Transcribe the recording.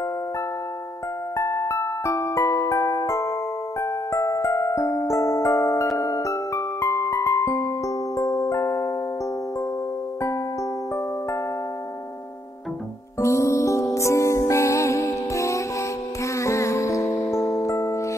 見つめてた。